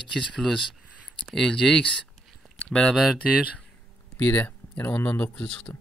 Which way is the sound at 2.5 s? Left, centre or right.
Centre.